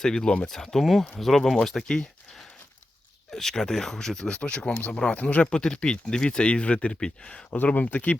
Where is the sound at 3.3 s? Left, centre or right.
Centre.